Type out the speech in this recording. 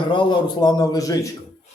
Грала Руслана Лижичко.